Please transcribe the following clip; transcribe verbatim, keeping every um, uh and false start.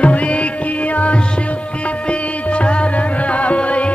کی عاشق بیچاره.